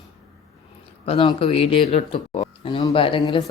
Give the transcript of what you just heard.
അപ്പോൾ നമുക്ക് വീഡിയോയിലോട്ട് പോകാം. അതിന് മുമ്പ് ആരെങ്കിലും